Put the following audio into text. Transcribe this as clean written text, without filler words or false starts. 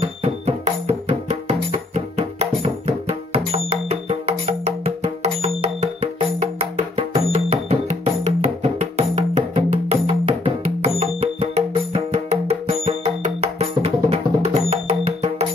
(no speech)